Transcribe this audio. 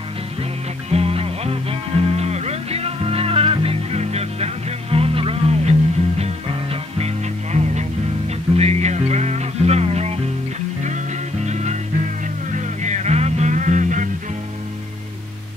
From a corner of looking on a happy creature dancing on the road. But I'll be tomorrow. Today I found a sorrow. Do do do do, get out my back door.